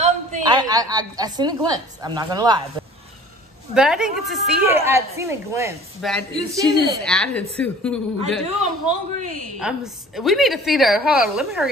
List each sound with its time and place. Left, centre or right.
0.0 s a woman's voice: centre
3.7 s a woman's voice: centre
8.5 s a woman's voice: right
9.6 s a woman's voice: centre